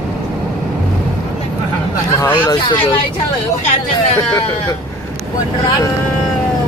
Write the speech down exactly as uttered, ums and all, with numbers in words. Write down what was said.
มหาวิทยาลัยเฉลิม เฉลิมกาญจนา บนรัฐ